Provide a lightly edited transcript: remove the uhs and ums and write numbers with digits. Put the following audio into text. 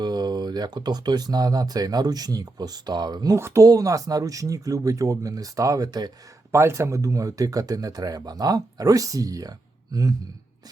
Як ото хтось на ручник поставив. Ну, хто у нас на ручник любить обміни ставити? Пальцями, думаю, тикати не треба. На? Росія. Угу.